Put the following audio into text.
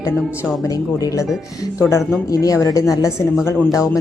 ശോഭനയും കൂടിയുള്ളത്. തുടർന്നും ഇനി അവരുടെ നല്ല സിനിമകൾ ഉണ്ടാവുമെന്ന്.